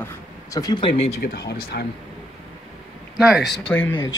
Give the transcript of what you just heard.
So if you play mage, you get the hardest time. Nice, play mage.